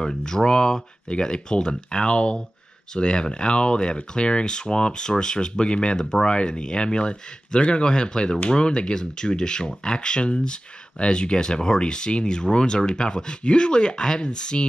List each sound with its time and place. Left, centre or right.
0.3 s speech: left